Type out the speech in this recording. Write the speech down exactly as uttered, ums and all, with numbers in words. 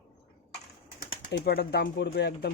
এই পায়রাটার দাম পড়বে একদম।